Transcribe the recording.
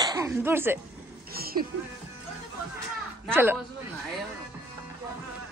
दूर से। चलो।